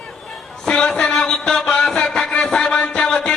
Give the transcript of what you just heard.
शिवसेना उद्धव बाळासाहेब ठाकरे साहेबांच्या वतीने.